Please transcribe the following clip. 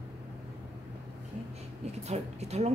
이렇게 덜렁.